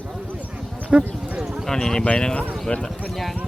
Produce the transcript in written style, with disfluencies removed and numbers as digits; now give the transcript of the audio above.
เอานี่ใบหนึงเอาเบิดละ